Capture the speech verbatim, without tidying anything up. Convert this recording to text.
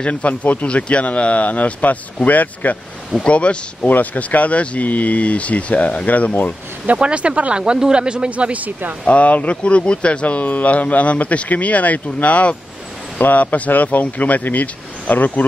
La gent fan fotos aquí en, la, en els pas coberts, que, o coves o les cascades, i sí, agrada molt. De quan estem parlant? Quant dura més o menys la visita? El recorregut és el, en el mateix camí, anar i tornar. La passarel·la fa un quilòmetre i mig, el recorregut.